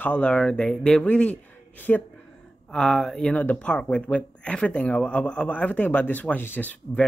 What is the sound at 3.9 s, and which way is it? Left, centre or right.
Speech, left.